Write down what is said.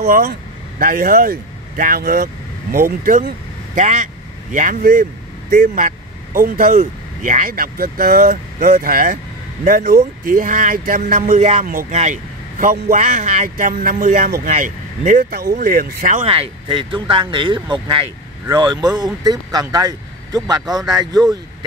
Táo bón, đầy hơi, trào ngược, mụn trứng cá, giảm viêm, tim mạch, ung thư, giải độc cho cơ thể. Nên uống chỉ 250 g một ngày, không quá 250 g một ngày. Nếu ta uống liền 6 ngày thì chúng ta nghỉ một ngày rồi mới uống tiếp cần tây. Chúc bà con ta vui.